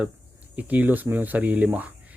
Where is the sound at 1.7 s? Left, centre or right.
Right.